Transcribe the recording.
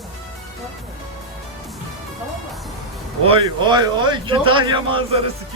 Oy oy oy, Kütahya manzarası.